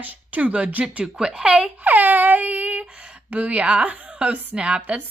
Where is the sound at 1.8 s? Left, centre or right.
Right.